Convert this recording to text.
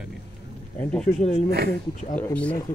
Anti social element में कुछ आपको मिला?